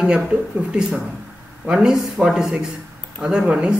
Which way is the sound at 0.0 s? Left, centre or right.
Centre.